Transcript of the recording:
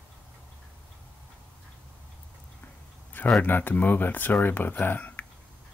It's hard not to move it. Sorry about that.